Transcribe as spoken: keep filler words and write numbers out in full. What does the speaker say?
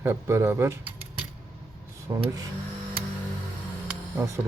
Hep beraber sonuç nasıl.